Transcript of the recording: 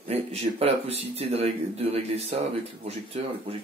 Mais j'ai pas la possibilité de régler ça avec le projecteur. Les projecteurs.